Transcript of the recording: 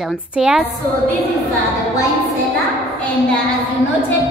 Downstairs. So this is the wine cellar, and as you noted,